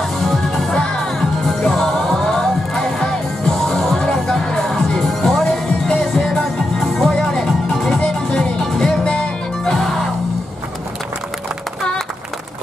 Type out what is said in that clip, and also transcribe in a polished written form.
3、4、はいはい。もちろんカップル MC これにて終幕。紅葉連2022年目。